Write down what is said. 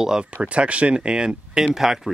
Of protection and impact.